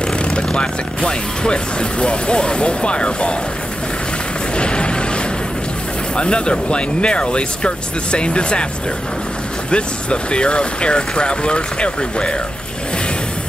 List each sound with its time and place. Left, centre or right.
0.2 s speech: centre
4.6 s a sound: centre
6.1 s speech: centre
9.7 s speech: left